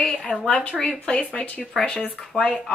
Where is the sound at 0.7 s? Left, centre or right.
Left.